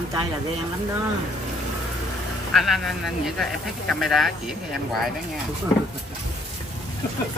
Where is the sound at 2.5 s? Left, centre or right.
Centre.